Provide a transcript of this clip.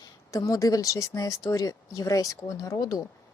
Тому, дивлячись на історію єврейського народу,